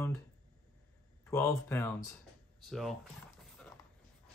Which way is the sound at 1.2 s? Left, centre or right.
Centre.